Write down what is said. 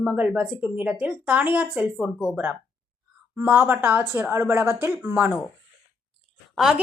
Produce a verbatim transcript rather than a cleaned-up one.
குடும்பங்கள் வசிக்கும் இடத்தில் தனியார் செல்போன் கோபுரம். மாவட்ட ஆட்சியர் அலுவலகத்தில் மனு.